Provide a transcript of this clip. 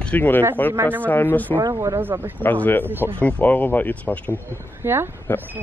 Kriegen oder den Vollpreis zahlen müssen. 5 Euro oder so, aber ich bin Also 5 Euro war eh 2 Stunden. Ja? Ja.